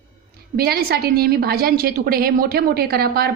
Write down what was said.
बिर्याणीसाठी नेहमी भाज्यांचे तुकडे हे मोठे मोठे करा, फार.